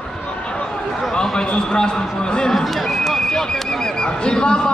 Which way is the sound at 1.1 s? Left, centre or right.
Left.